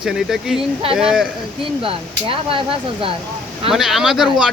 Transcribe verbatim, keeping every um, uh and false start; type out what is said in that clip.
এটা কি তিন পায় পাঁচ- তিনবার কে পায় পাঁচ হাজার। মানে আমাদের ওয়ার্ড।